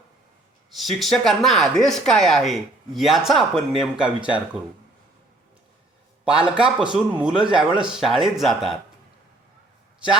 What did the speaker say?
शिक्षकांना आदेश काय आहे याचा आपण नेमका विचार करू. पालकापासून मुलं ज्यावेळेस शाळेत जातात, 4.